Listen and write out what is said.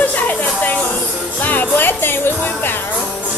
Wish I had that thing on live. Boy, that thing went viral.